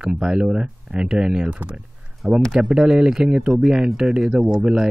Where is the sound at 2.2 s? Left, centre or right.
Centre.